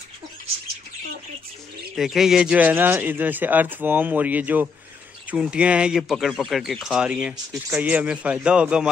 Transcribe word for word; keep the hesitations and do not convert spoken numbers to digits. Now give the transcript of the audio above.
देखें ये जो है ना इधर से अर्थवॉर्म और ये जो चूंटियां हैं ये पकड़ पकड़ के खा रही हैं, तो इसका ये हमें फ़ायदा होगा।